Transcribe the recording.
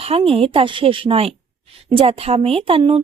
ভাঙে তা শেষ নয়, যা থামে তার।